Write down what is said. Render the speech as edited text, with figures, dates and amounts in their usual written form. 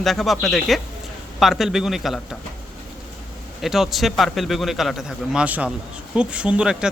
দেখাবো আপনাদেরকে পার্পেল বেগুনি কালারটা। এটা হচ্ছে পার্পেল বেগুনি কালারটা থাকবে, মাশাআল্লাহ খুব সুন্দর একটা।